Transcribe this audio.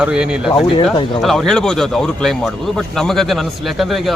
ಯಾರು ಏನಿಲ್ಲ. ಅವ್ರು ಹೇಳ್ತಾ ಇದ್ರು. ಅಲ್ಲ, ಅವ್ರು ಹೇಳ್ಬೋದು, ಅದು ಅವರು ಕ್ಲೈಮ್ ಮಾಡ್ಬೋದು. ಬಟ್ ನಮಗದೇ ಅನಿಸ್ಲಿಲ್ಲ. ಯಾಕಂದ್ರೆ ಈಗ.